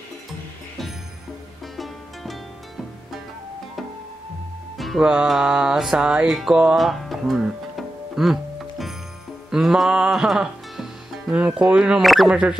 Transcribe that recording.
うわー、最高。うん。うん。うまー。うん、こういうの求めて。